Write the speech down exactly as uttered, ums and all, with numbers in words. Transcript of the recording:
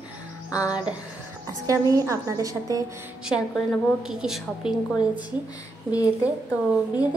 আর আজকে আমি আপনাদের সাথে শেয়ার করে নেব কী কী শপিং করেছি বিয়েতে। তো বিয়েতে।